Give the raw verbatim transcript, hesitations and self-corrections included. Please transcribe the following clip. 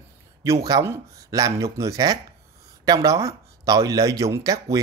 vu khống, làm nhục người khác. Trong đó, tội lợi dụng các quyền.